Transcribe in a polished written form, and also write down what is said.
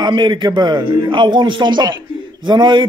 Amerika ба, Афғонистон ба занои.